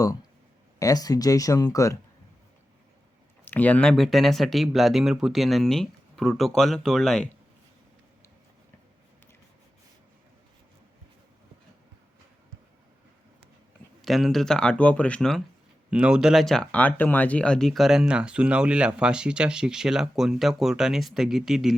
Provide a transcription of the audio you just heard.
S Jaishankar यांना भेटण्यासाठी Vladimir Putin यांनी प्रोटोकॉल तोडला आहे. त्यानंतरचा आठवा प्रश्न, नौदलाच्या 8 माजी अधिकाऱ्यांना सुनावलेल्या फाशीच्या शिक्षेला कोणत्या कोर्टाने स्थगिती दिली?